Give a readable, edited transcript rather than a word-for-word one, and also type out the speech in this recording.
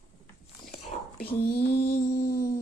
P.